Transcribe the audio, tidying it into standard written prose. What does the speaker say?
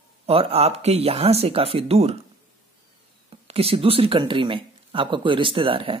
और आपके यहां से काफी दूर किसी दूसरी कंट्री में आपका कोई रिश्तेदार है।